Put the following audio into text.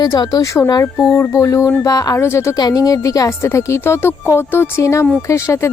যত সোনারপুর বলুন বা আরও যত ক্যানিংয়ের দিকে আসতে থাকি, তত কত চেনা মুখের সাথে।